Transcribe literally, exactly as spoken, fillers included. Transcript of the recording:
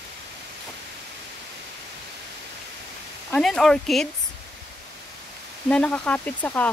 Ano yan, orchids? Na nakakapit sa kahoy.